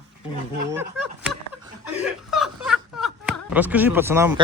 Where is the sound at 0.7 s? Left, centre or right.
Centre.